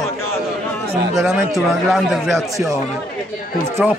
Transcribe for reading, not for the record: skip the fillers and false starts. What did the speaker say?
Veramente una grande reazione. Purtroppo.